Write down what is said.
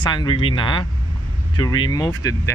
Riviana to remove the